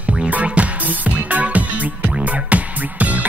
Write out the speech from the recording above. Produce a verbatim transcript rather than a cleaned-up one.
(no speech)